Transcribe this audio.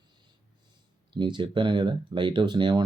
మీకు చెప్పాను కదా, లైట్ హౌస్ని ఏమంటారు?